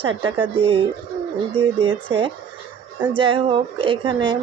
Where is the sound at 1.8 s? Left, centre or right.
Right.